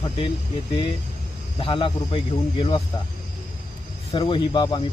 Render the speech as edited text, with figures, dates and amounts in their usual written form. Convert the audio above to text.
Hotel येथे 10 लाख रुपये घेऊन गेलो असता सर्व ही बाब आम्ही.